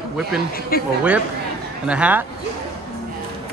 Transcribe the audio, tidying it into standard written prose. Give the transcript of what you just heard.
Whipping a whip and a hat.